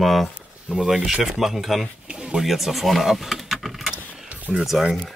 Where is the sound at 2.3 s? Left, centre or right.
Centre.